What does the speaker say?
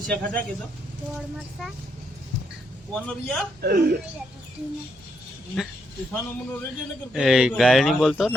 ખાધા કે તો? ગોળ મરચા. કોનરિયા તુફાનો મનો રેજે ને. એ ગાયણી બોલતો.